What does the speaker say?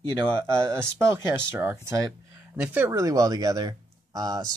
You know, a spellcaster archetype, and they fit really well together. So